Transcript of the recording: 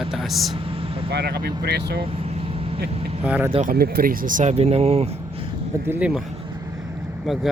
Taas. Para kaming preso. Para daw kami preso, sabi ng madilim ah. Mag